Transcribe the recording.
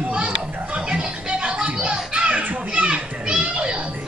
Labdát kapnak. Activát. Egy havi életerő ajándék.